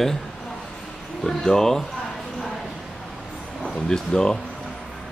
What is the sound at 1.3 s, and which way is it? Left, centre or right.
Speech, centre.